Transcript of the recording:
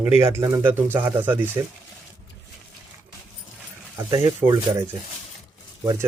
बांगडी घातल्यानंतर तुमचा हात असा दिसेल. आता हे फोल्ड करायचं आहे वरच्या.